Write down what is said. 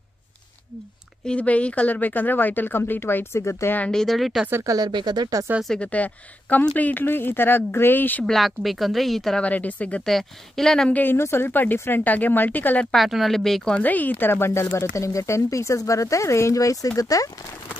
ಇದು ಈ ಕಲರ್ ಬೇಕಂದರೆ ವೈಟಲ್ಲಿ ಕಂಪ್ಲೀಟ್ ವೈಟ್ ಸಿಗುತ್ತೆ. ಆ್ಯಂಡ್ ಇದರಲ್ಲಿ ಟಸರ್ ಕಲರ್ ಬೇಕಾದರೆ ಟಸರ್ ಸಿಗುತ್ತೆ. ಕಂಪ್ಲೀಟ್ಲಿ ಈ ಥರ ಗ್ರೇಯಿಶ್ ಬ್ಲ್ಯಾಕ್ ಬೇಕಂದರೆ ಈ ಥರ ವೆರೈಟಿ ಸಿಗುತ್ತೆ. ಇಲ್ಲ ನಮಗೆ ಇನ್ನೂ ಸ್ವಲ್ಪ ಡಿಫ್ರೆಂಟಾಗಿ ಮಲ್ಟಿ ಕಲರ್ ಪ್ಯಾಟರ್ನಲ್ಲಿ ಬೇಕು ಅಂದರೆ ಈ ಥರ ಬಂಡಲ್ ಬರುತ್ತೆ ನಿಮಗೆ. 10 ಪೀಸಸ್ ಬರುತ್ತೆ, ರೇಂಜ್ ವೈಸ್ ಸಿಗುತ್ತೆ.